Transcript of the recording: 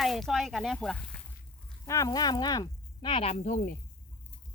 ซอยกันแน่พูดละ งามงามงามหน้าดำทุ่งนี่